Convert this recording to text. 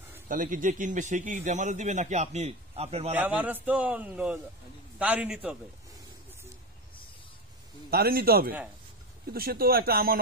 তাহলে কি যে কিনবে সে কি ডেমারেজ দিবে নাকি আপনি আপনার মাল? ডেমারেজ তো তারই নিতে হবে। তারই নিতে হবে। হ্যাঁ। কিন্তু সে তো একটা আমানত।